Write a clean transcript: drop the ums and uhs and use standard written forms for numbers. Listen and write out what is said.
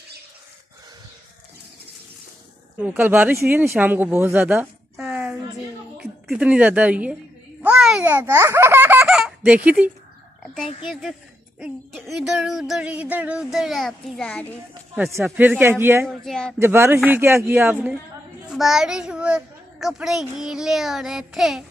तो कल बारिश हुई है ना शाम को बहुत ज़्यादा? हाँ जी। कितनी ज़्यादा हुई है? बहुत ज़्यादा। देखी थी? देखी तो इधर उधर इधर उधर आती जा रही थी। अच्छा, फिर क्या किया है जब बारिश हुई, क्या किया आपने? बारिश में कपड़े गीले हो रहे थे।